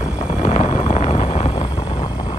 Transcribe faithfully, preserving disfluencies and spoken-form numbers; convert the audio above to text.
(no speech)